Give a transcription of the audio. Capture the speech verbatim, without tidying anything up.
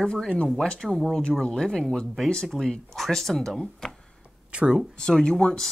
Wherever in the Western world you were living was basically Christendom. True. So you weren't.